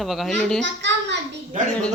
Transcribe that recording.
ಇವಾಗ ಇಲ್ಲಿ ನೋಡಿ.